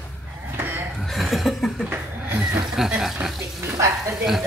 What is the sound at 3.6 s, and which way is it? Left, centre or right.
Speech, right.